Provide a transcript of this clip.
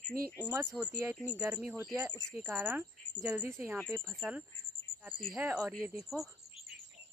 इतनी उमस होती है, इतनी गर्मी होती है, उसके कारण जल्दी से यहाँ पे फसल आती है। और ये देखो।